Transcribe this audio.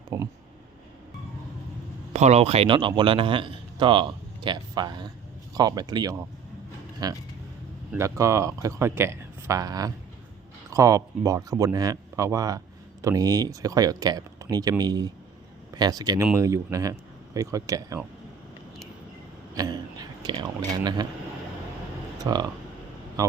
ผม พอเราไขน็อตออกหมดแล้วนะฮะ ก็แกะฝาครอบแบตเตอรี่ออก นะฮะ แล้วก็ค่อยๆแกะฝา ครอบบอร์ดข้างบนนะฮะ เพราะว่าตัวนี้ค่อยๆแกะ ตรงนี้จะมี แผ่นสแกนนิ้วมืออยู่นะฮะ ค่อยๆแกะออก แกะออกแล้วนะฮะ ก็ เอา